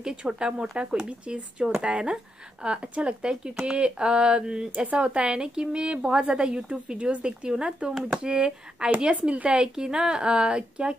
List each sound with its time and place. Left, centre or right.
0.0 s speech: right